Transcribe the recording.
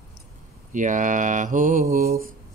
يا هوف.